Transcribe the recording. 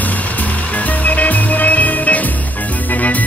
(no speech)